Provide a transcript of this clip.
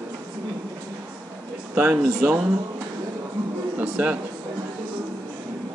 Time zone, tá certo?